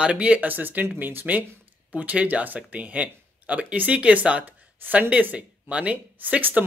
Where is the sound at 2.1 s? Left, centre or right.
Right.